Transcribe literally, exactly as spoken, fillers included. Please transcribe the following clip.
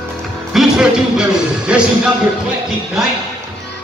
Good for two by jersey number twenty-nine.